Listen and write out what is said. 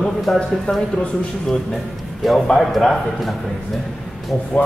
Novidade que ele também trouxe o X8, né? Que é o bar graph aqui na frente, né? Conforme